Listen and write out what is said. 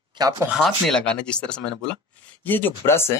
कि आपको हाथ नहीं लगाना, जिस तरह से मैंने बोला ये जो ब्रश है।